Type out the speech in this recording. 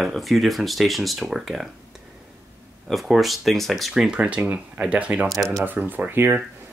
A few different stations to work at. Of course, things like screen printing, I definitely don't have enough room for here.